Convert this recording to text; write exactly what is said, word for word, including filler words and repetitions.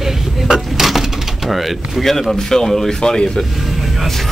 All right. We got it on film. It'll be funny if it.